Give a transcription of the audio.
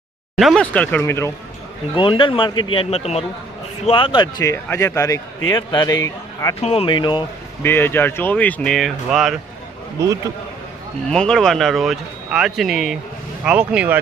નમસ્કાર ખેડૂત મિત્રો, ગોંડલ માર્કેટ યાર્ડમાં તમારું સ્વાગત છે. આજે તારીખ 13 તારીખ, આઠમો મહિનો 2024ને વાર બુધ મંગળવારના રોજ આજની આવકની વાત.